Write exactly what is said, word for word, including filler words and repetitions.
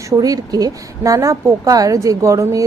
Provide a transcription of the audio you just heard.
শরীরকে নানা প্রকার যে গরমের।